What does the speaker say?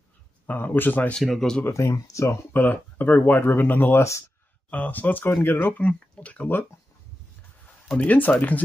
which is nice, you know, goes with the theme. So, but a very wide ribbon nonetheless. So let's go ahead and get it open. We'll take a look. On the inside, you can see